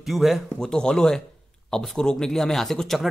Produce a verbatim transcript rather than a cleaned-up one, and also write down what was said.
Tube है वो तो हॉलो है, अब उसको रोकने के लिए हमें यहाँ से कुछ चकना।